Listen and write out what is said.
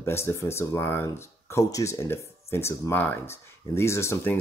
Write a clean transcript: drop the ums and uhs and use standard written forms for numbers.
Best defensive lines, coaches, and defensive minds. And these are some things.